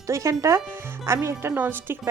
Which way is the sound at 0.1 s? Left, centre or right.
Right.